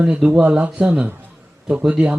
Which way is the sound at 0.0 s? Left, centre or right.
Centre.